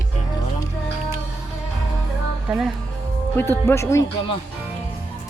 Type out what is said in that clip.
Tana. Uy, toothbrush, uy. Mama.